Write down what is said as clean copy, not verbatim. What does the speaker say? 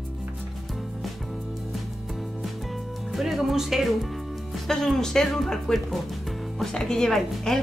Pone como un serum. Esto es un serum para el cuerpo. O sea que lleváis el